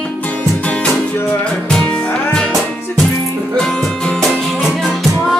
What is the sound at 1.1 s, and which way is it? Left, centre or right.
Music, left.